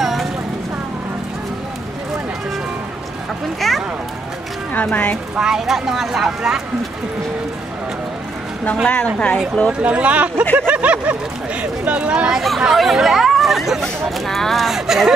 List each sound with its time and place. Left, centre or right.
0.0 s a sound: centre
3.6 s a sound: centre
4.8 s a woman's voice: centre
5.4 s speech: centre
8.8 s a woman's voice: centre
9.7 s speech: centre
10.7 s a sound: right
11.8 s speech: right
12.3 s speech: centre